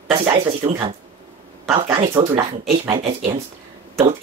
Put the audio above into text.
Das ist alles, was ich tun kann. Braucht gar nicht so zu lachen, ich meine es ernst. Tod.